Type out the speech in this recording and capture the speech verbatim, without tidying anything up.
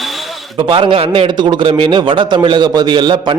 இப்போ பாருங்க, அண்ணன் எடுத்து கொடுக்குற மீன் வட தமிழக பகுதிகளில்.